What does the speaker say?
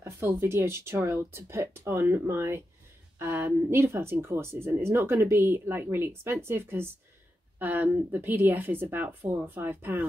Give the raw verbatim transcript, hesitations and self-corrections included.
A full video tutorial to put on my um, needle felting courses, and it's not going to be like really expensive because um, the P D F is about four or five pounds.